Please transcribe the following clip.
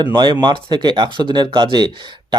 9 March থেকে 100 দিনের কাজে।